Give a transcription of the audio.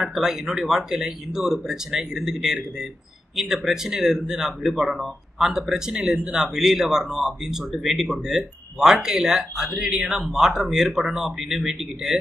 நாட்களா என்னுடைய வாழ்க்கையில இந்த ஒரு பிரச்சனை இருந்துகிட்டே இருக்குது, இந்த பிரச்சனையிலிருந்து நான் விடுபடணும், அந்த பிரச்சனையிலிருந்து நான் வெளியில வரணும் அப்படின்னு சொல்லிட்டு வேண்டிக் கொண்டு வாழ்க்கையில அதிரடியான மாற்றம் ஏற்படணும் அப்படின்னு வேண்டிக்கிட்டு.